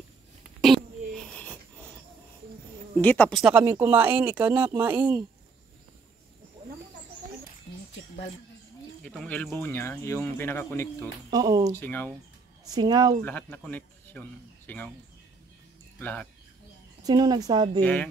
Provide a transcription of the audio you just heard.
Gi, tapos na kaming kumain. Ikaw na, kumain. Check valve. Itong elbow niya, yung pinaka-connector, Oo. Singaw. Singaw. Lahat na connection, singaw. Lahat. Sino nagsabi? Kaya.